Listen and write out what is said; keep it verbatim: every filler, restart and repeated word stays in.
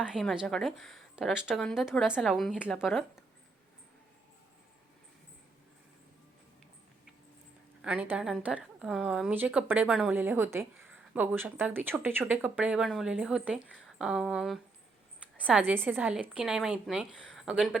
आहे माझ्याकडे, तर अष्टगंध थोडासा लावून घेतला परत. आणि त्यानंतर मी जे कपडे बनवलेले होते बघू शकता, अगदी छोटे छोटे कपडे बनवलेले होते. साजेसे झालेत की नाही माहीत नाही. गणपती.